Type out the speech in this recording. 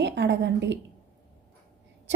అడగండి.